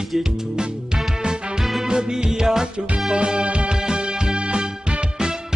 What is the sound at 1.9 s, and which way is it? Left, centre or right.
Music, right.